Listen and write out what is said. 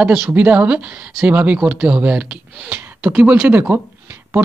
সুবিধা হবে সেইভাবেই করতে হবে আর কি। তো কি বলছে দেখো।